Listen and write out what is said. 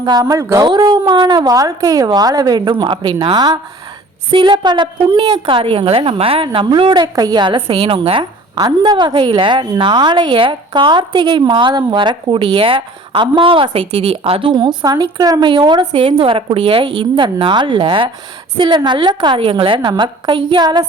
வாங்காமல் கௌரவமான வாழ்க்கையை வாழ வேண்டும் அப்படின்னா சில பல புண்ணிய காரியங்களை நம்ம நம்மளோட கையால் செய்யணுங்க. அந்த வகையில் நாளைய கார்த்திகை மாதம் வரக்கூடிய அமாவாசை திதி, அதுவும் சனிக்கிழமையோடு சேர்ந்து வரக்கூடிய இந்த நாளில் சில நல்ல காரியங்களை நம்ம கையால்.